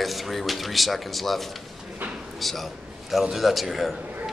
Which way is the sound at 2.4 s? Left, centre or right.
Centre.